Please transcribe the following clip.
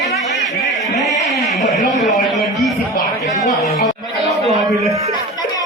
แม่ เหมือนล่องลอยเงิน20 บาทอย่างว่าเอาล่องลอยไปเลย